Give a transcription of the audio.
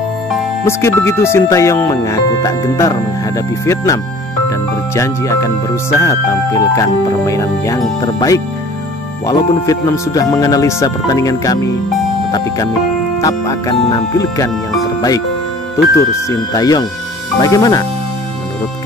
Meski begitu, Shin Tae-yong mengaku tak gentar menghadapi Vietnam dan berjanji akan berusaha tampilkan permainan yang terbaik. Walaupun Vietnam sudah menganalisa pertandingan kami, tetapi kami tetap akan menampilkan yang terbaik, tutur Shin Tae-yong. Bagaimana menurut